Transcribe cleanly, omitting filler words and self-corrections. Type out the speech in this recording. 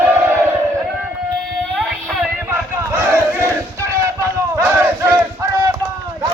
সেই মার্কা। জোরে বলো। আরে ভাই।